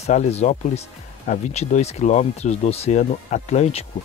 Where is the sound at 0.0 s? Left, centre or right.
Left.